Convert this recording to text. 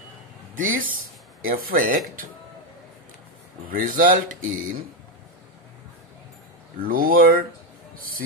This effect result in lower